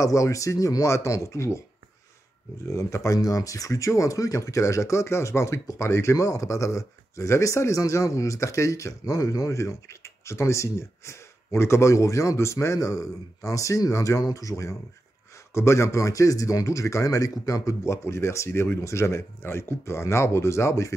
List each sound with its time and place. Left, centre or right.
0.0 s speech: left
2.6 s speech: left